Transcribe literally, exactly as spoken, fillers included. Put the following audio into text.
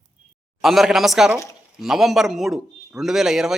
అందరికీ నమస్కారం. నవంబర్ మూడు రెండు వేల ఇరవై.